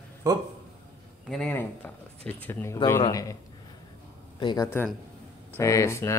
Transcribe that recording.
Hup. Ngene ngene. Tak jejer niku ngene. Kadoan. Wis, nah.